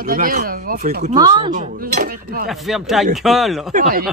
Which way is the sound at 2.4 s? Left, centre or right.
Centre.